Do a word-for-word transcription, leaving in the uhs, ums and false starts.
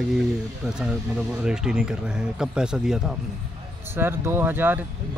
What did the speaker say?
कि पैसा मतलब रजिस्ट्री नहीं कर रहे हैं, कब पैसा दिया था आपने? सर दो हज़ार।